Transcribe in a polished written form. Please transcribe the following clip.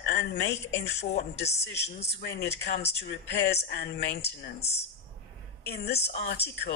And make informed decisions when it comes to repairs and maintenance. In this article,